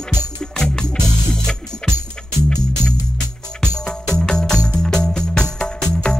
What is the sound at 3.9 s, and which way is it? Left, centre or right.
Music, centre.